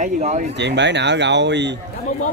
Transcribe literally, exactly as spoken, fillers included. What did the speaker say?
Chuyện bể nợ rồi.